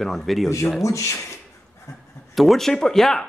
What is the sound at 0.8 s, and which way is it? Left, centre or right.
Speech, left.